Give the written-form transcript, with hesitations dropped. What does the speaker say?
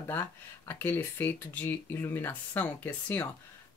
Dar aquele efeito de iluminação aqui assim, ó.